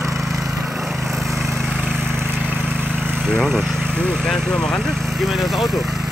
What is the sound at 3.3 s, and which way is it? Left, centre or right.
Speech, centre.